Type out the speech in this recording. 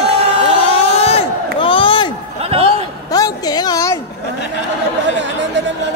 Rồi, rồi. Tới câu chuyện rồi.